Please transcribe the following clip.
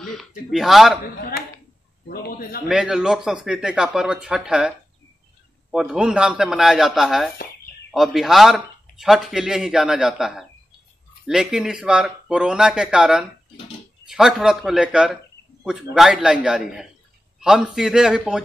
बिहार में जो लोक संस्कृति का पर्व छठ है वो धूमधाम से मनाया जाता है और बिहार छठ के लिए ही जाना जाता है। लेकिन इस बार कोरोना के कारण छठ व्रत को लेकर कुछ गाइडलाइन जारी है। हम सीधे अभी पहुंच।